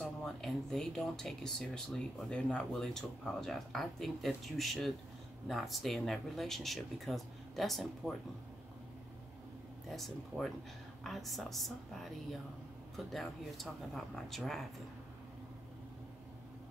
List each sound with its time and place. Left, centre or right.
0.0 s speech: centre
9.8 s speech: centre